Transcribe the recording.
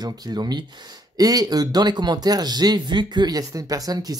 Gens qui l'ont mis. Et dans les commentaires, j'ai vu qu'il y a certaines personnes qui